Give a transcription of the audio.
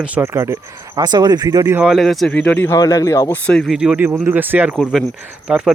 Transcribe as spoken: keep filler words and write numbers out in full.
শর্টকাটে। আশা করি ভিডিওটি ভালো লেগেছে। ভিডিওটি ভালো লাগলে অবশ্যই ভিডিওটি বন্ধুকে শেয়ার করবেন। তারপর।